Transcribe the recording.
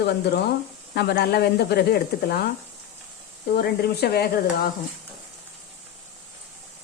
வந்துடும். நம்ம நல்லா வெந்த பிறகு எடுத்துக்கலாம். இது ஒரு 2 நிமிஷம் வேகிறது ஆகும்.